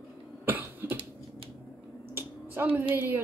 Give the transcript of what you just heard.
Så er min video.